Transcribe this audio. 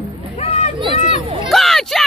Go on, Jack!